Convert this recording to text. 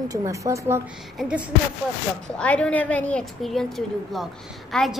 To my first vlog, and this is my first vlog, so I don't have any experience to do vlog. I